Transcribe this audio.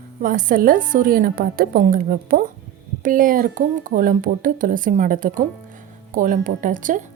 வாசலில் சூரியனை பார்த்து பொங்கல் வைப்போம். பிள்ளையாருக்கும் கோலம் போட்டு துளசி மாடத்துக்கும் கோலம் போட்டாச்சு.